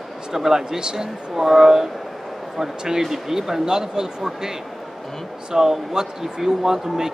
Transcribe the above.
Stabilization for the 1080p, but not for the 4K. So what if you want to make